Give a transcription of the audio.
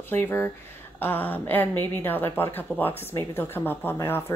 Flavor. And maybe now that I bought a couple boxes, maybe they'll come up on my offer.